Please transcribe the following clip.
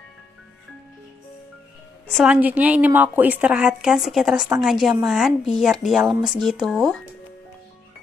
Selanjutnya ini mau aku istirahatkan sekitar setengah jaman biar dia lemes gitu.